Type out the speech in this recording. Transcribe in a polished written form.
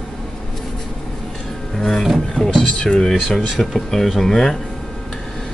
And of course there's two of these, so I'm just going to put those on there.